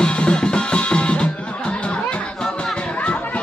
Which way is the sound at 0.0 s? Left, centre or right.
Left.